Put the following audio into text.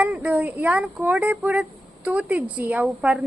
ಯಾನ್ ಕೋಡೆ ಪೂರ ತೂತಿಜ್ಜಿ ಅವು.